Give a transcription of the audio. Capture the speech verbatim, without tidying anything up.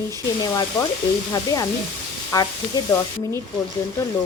মিশিয়ে নেওয়ার পর এইভাবে আমি আট থেকে দশ মিনিট পর্যন্ত লো।